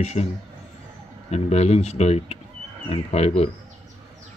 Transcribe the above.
And balanced diet and fiber.